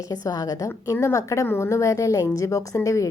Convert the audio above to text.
സ്വാഗതം. ഇന്ന് മക്കളുടെ 3 പേരുടെ ലഞ്ച് ബോക്സിന്റെ.